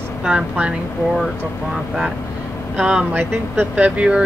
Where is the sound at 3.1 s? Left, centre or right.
Right.